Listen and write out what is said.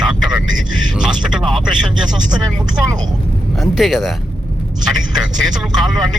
Doctor అండి. Hospital operation చేసి వస్తే నేను ముట్టుకోను. అంతే కదా. అది చేతులు కాళ్ళు అన్ని.